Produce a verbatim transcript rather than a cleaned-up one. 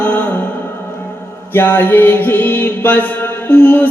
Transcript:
क्या यही बस।